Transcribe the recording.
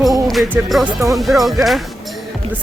Wiecie, prostą drogę do.